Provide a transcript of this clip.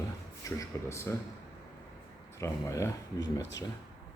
Çocuk odası. Tramvaya 100 metre.